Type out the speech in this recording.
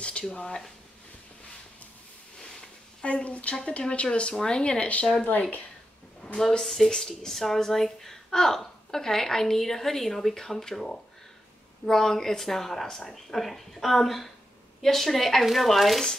It's too hot. I checked the temperature this morning and it showed like low 60s. So I was like, oh, okay, I need a hoodie and I'll be comfortable. Wrong, it's now hot outside. Okay. Yesterday I realized